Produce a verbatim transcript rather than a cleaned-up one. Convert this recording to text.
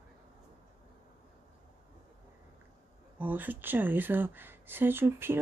어, 숫자 여기서 세 줄 필요.